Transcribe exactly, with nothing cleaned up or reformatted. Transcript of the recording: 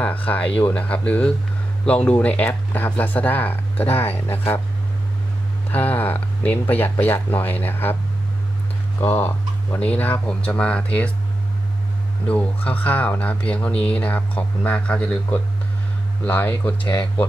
ขายอยู่นะครับ หรือลองดูในแอปนะครับ Lazada ก็ได้นะครับ ถ้าเน้นประหยัดประหยัดหน่อยนะครับ ก็วันนี้นะครับผมจะมา test ดูคร่าวๆนะครับเพียงเท่านี้นะครับ ขอบคุณมากครับ อย่าลืมกดไลค์กดแชร์กด